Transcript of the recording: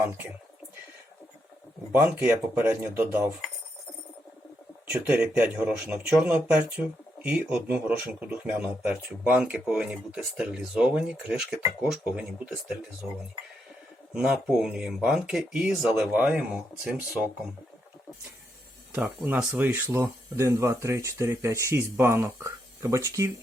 Банки. В банки я попередньо додав 4-5 горошинок чорного перцю і одну горошинку духмяного перцю. Банки повинні бути стерилізовані, кришки також повинні бути стерилізовані. Наповнюємо банки і заливаємо цим соком. Так, у нас вийшло 1, 2, 3, 4, 5, 6 банок кабачків.